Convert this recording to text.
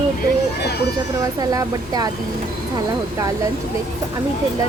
होतो पुढच्या प्रवासाला, बट त्याआधी झाला होता lunch break. So आम्ही इथे लंच.